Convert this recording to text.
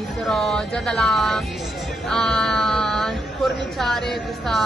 Inizierò già da là a corniciare questa